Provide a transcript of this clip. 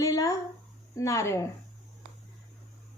नारळ.